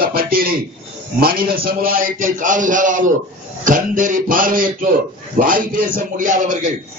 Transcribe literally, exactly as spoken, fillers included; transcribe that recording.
பட்டியலில் மனித சமுதாயத்தில் காது கேளாதோர், கண்தெரி பார்வையற்றோர், வாய் பேச முடியாதவர்கள்.